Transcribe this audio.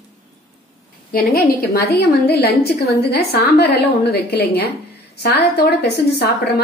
என்னங்க இன்னைக்கு மதியம் வந்து லஞ்சுக்கு வந்துங்க சாம்பார் எல்லாம் ஒன்றும் வைக்கலைங்க. சாதத்தோட பிசைஞ்சு சாப்பிடுற.